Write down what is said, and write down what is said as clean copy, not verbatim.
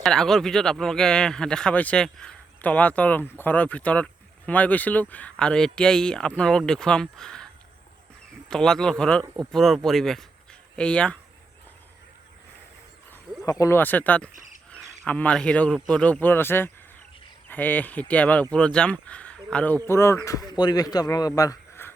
ইয়াৰ আগৰ ভিডিঅ'ত আপোনালোকে দেখা পাইছে, তলাতল ঘৰৰ ভিতৰত সোমাই গৈছিলোঁ আৰু এতিয়াই আপোনালোকক দেখুৱাম তলাতল ঘৰৰ ওপৰৰ পৰিৱেশ। এয়া সকলো আছে তাত, আমাৰ হিৰক ৰূপৰ ওপৰত আছে। সেয়ে এতিয়া এবাৰ ওপৰত যাম আৰু ওপৰৰ পৰিৱেশটো আপোনালোকক এবাৰ।